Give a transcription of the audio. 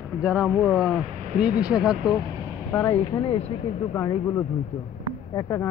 যারা free visa থাকতো তারা এখানে এসে কিন্তু গাড়িগুলো ধুইতো। একটা।